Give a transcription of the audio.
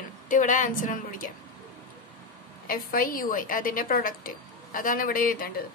ഇവിടെ ആൻസർ കണ്ടുപിടിക്കാം. FI UI അതിന്റെ പ്രൊഡക്റ്റ്, അതാണ് ഇവിടെ എഴുതേണ്ടത്.